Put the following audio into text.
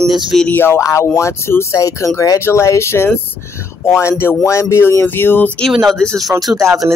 In this video, I want to say congratulations on the 1 billion views, even though this is from 2000.